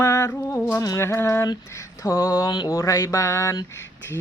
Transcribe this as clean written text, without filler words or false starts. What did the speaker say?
มาร่วมงาน ทองอุไรบานท